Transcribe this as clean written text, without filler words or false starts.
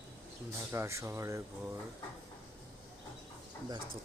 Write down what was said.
ঢাকা শহরে ঘোর ব্যস্ত।